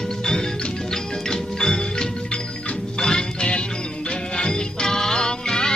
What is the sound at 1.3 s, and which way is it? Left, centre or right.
Music, left.